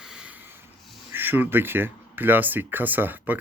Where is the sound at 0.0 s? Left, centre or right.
Centre.